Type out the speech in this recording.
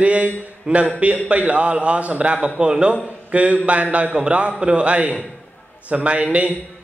រាយនិងពាក្យពេចន៍ល្អល្អសម្រាប់បុគ្គលនោះ គឺបានដោយកម្រ ព្រោះអីសម័យនេះ។